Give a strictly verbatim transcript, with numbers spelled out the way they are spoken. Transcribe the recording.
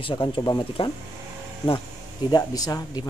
Saya akan coba matikan. Nah, tidak bisa dimatikan.